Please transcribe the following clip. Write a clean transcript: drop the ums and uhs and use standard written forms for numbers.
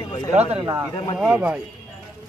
हाँ भाई।